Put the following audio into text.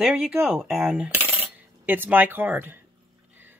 There you go. And it's my card.